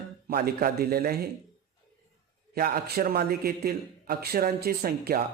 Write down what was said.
मालिका दिलेली आहे. या अक्षर मालिकेतील अक्षरांची संख्या.